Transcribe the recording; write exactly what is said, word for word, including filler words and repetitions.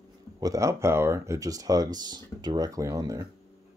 Without power, it just hugs directly on there.